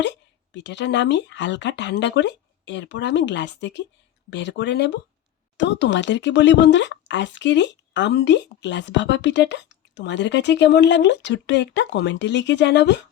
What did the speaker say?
পিঠাটা নামিয়ে হালকা ঠান্ডা করে এরপর আমি গ্লাস থেকে বের করে নেব। তো তোমাদেরকে বলি বন্ধুরা, আজকের এই আম দিয়ে গ্লাস ভাপা পিঠাটা তোমাদের কাছে কেমন লাগলো ছোট্ট একটা কমেন্টে লিখে জানাবে।